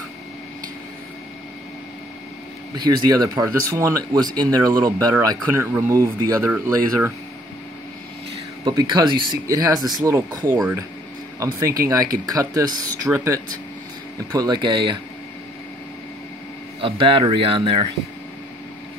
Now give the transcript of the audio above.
But here's the other part. This one was in there a little better. I couldn't remove the other laser. But because you see it has this little cord, I'm thinking I could cut this, strip it, and put like a battery on there.